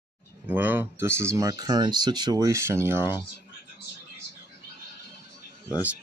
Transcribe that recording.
Well, this is my current situation, y'all. Let's